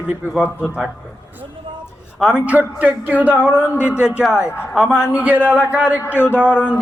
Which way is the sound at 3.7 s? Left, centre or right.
Left.